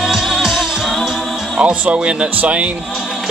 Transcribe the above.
Also in that same